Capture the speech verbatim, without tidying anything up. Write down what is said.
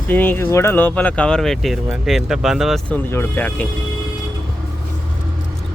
దీనికి కూడా లోపల కవర్ పెట్టారు. అంటే ఎంత బందోబస్తు ఉంది చూడు ప్యాకింగ్.